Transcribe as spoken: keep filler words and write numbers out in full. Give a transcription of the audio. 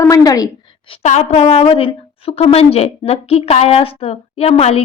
मंडळी, स्टार प्रवाहावरील सुख म्हणजे नक्की काय असतं या मालिकेत.